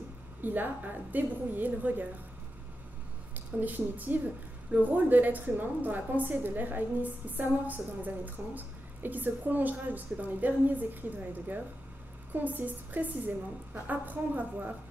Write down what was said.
Il a à débrouiller le regard. En définitive, le rôle de l'être humain dans la pensée de l'Ereignis qui s'amorce dans les années 30 et qui se prolongera jusque dans les derniers écrits de Heidegger, consiste précisément à apprendre à voir.